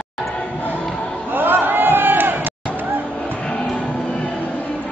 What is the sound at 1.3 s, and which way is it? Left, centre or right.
Crowd, right.